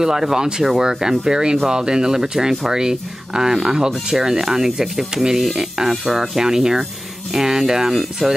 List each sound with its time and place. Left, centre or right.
0.0 s speech: centre
5.4 s speech: centre
8.2 s speech: centre